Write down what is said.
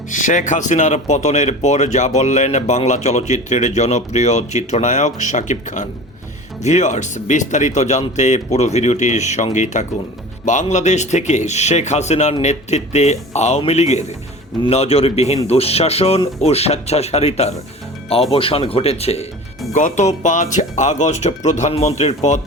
শেখ হাসিনার পতনের পর যা বললেন বাংলা চলচ্চিত্রের জনপ্রিয় চিত্রনায়ক শাকিব খান। ভিউয়ার্স, বিস্তারিত জানতে পুরো ভিডিওটির সঙ্গেই থাকুন। বাংলাদেশ থেকে শেখ হাসিনার নেতৃত্বে আওয়ামী লীগের নজরবিহীন দুঃশাসন ও স্বেচ্ছাচারিতার অবসান ঘটেছে। গত 5 আগস্ট প্রধানমন্ত্রীর পদ।